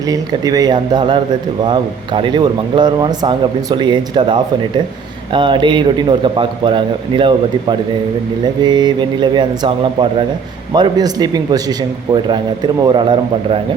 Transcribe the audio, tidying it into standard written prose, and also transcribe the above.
கட்டிவை அந்த அலாரத்தை வா காலையிலே ஒரு மங்களகரமான சாங் அப்படின்னு சொல்லி ஏஞ்சிட்டு அதை ஆஃப் பண்ணிவிட்டு டெய்லி ரொட்டீன் ஒர்க்கை பார்க்க போகிறாங்க. நிலவை பற்றி பாடுது, நிலவே வெண்ணிலவே அந்த சாங்லாம் பாடுறாங்க. மறுபடியும் ஸ்லீப்பிங் பொசிஷனுக்கு போயிடுறாங்க. திரும்ப ஒரு அலாரம் பண்ணுறாங்க.